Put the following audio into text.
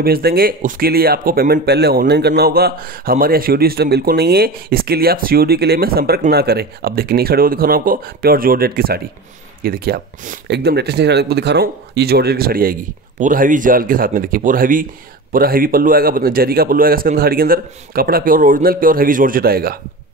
भेज देंगे। उसके लिए आपको पेमेंट पहले ऑनलाइन करना होगा। हमारे यहाँ सीओडी सिस्टम बिल्कुल नहीं है, इसके लिए आप सीओडी के लिए में संपर्क ना करें। अब देखिए नई साड़ी और दिखा रहा हूँ आपको, प्योर जॉर्जेट की साड़ी। ये देखिए आप, एकदम लेटेस्ट नई साड़ी आपको दिखा रहा हूँ। ये जॉर्जेट की साड़ी आएगी, पूरा हैवी जाल के साथ में। देखिए पूरा हैवी पल्लू आएगा, जरी का पल्लू आएगा इसके अंदर साड़ी के अंदर। कपड़ा pure original pure heavy georgette आएगा।